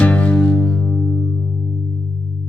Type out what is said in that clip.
(no speech)